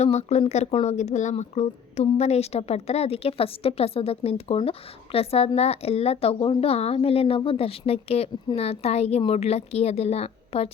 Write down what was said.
ಮಕ್ಕಳನ್ನ ಕರ್ಕೊಂಡು ಹೋಗಿದ್ವಲ್ಲ, ಮಕ್ಕಳು ತುಂಬಾ ಇಷ್ಟಪಡ್ತಾರೆ. ಅದಕ್ಕೆ ಫಸ್ಟೇ ಪ್ರಸಾದಕ್ಕೆ ನಿಂತ್ಕೊಂಡು ಪ್ರಸಾದನ ಎಲ್ಲ ತಗೊಂಡು ಆಮೇಲೆ ನಾವು ದರ್ಶನಕ್ಕೆ ತಾಯಿಗೆ ಮೊಡ್ಲಕ್ಕಿ ಅದೆಲ್ಲ.